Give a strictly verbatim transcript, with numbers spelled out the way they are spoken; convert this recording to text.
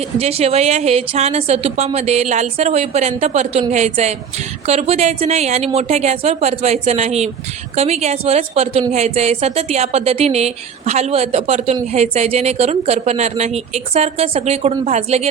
जे शेवई आहे छान असं तुपामध्ये लालसर होईपर्यंत परतून घ्यायचं आहे. करपू द्यायचं नाही आणि मोठ्या गॅसवर परतवायचं नाही, कमी गॅसवरच परतून घ्यायचं आहे. सतत या पद्धतीने हलवत परतून घ्यायचं आहे, जेणेकरून करपणार नाही. एकसारखं सगळीकडून भाजलं गेलं.